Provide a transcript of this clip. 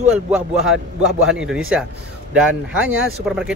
Jual buah-buahan Indonesia. Dan hanya supermarket.